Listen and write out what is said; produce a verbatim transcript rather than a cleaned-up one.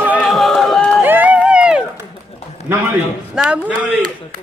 Namali. Namu. Namali.